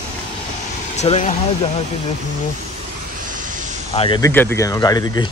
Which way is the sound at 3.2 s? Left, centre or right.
Right.